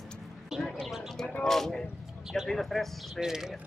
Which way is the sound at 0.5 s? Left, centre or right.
Centre.